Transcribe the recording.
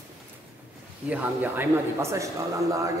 Hier haben wir einmal die Wasserstrahlanlage.